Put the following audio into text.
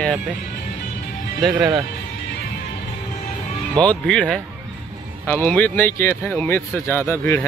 यहाँ पे देख रहे हैं ना, बहुत भीड़ है। हम उम्मीद नहीं किए थे, उम्मीद से ज़्यादा भीड़ है।